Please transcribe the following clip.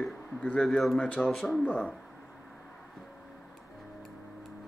Güzel yazmaya çalışan da.